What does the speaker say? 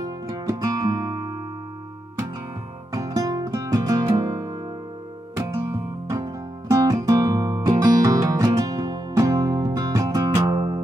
(no speech)